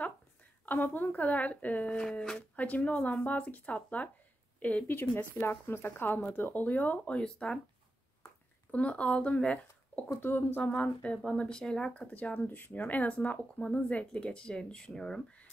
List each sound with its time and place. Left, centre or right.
0.7 s speech: left
8.7 s speech: centre
10.0 s speech: left
10.6 s speech: centre